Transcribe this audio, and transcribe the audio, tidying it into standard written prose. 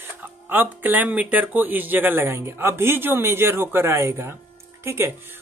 अब clamp metre को इस जगह लगाएंगे। अभी जो मेजर होकर आएगा, ठीक है,